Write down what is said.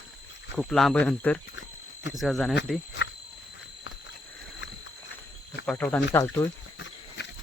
खूप लांब आहे अंतर तिसगाव जाण्यासाठी. तर पटापट आम्ही चालतोय.